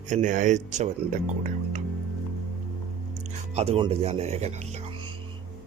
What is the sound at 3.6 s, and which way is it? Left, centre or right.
Speech, right.